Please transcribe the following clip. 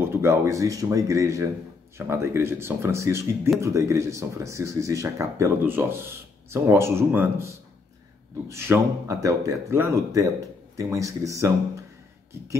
Portugal existe uma igreja chamada Igreja de São Francisco, e dentro da Igreja de São Francisco existe a Capela dos Ossos. São ossos humanos, do chão até o teto. Lá no teto tem uma inscrição que quem